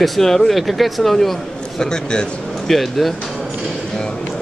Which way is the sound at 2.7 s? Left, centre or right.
Centre.